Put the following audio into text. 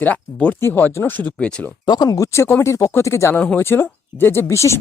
ভর্তি হওয়ার জন্য সুযোগ পেয়েছিল। তখন গুচ্ছ কমিটির পক্ষ থেকে জানানো হয়েছিল যে যে বিশেষ